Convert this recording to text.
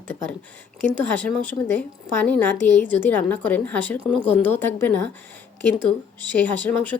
পারেন। কিন্তু হাঁসের মাংসের মধ্যে পানি না দিয়েই যদি রান্না করেন, হাঁসের কোনো গন্ধও থাকবে না, কিন্তু সেই হাঁসের মাংস।